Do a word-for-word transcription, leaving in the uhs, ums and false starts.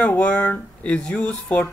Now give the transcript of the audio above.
One is used for.